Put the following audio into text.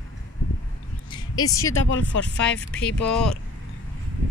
Is suitable for 5 people.